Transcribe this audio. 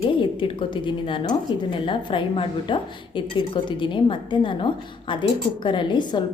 ಎತ್ತಿಟ್ಕೋತಿದ್ದೀನಿ ನಾನು. ಇದನ್ನೆಲ್ಲ ಫ್ರೈ ಮಾಡಿಬಿಟ್ಟು ಎತ್ತಿಟ್ಕೋತಿದ್ದೀನಿ. ಮತ್ತು ನಾನು ಅದೇ ಕುಕ್ಕರಲ್ಲಿ ಸ್ವಲ್ಪ.